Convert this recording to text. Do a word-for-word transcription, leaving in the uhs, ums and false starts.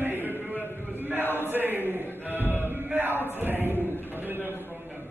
Melting! Melting!